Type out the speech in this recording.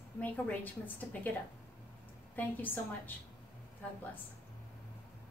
Make arrangements to pick it up. Thank you so much. God bless.